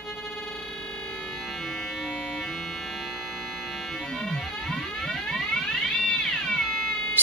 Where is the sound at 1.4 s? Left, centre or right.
Centre.